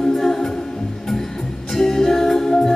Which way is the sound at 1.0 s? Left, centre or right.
Centre.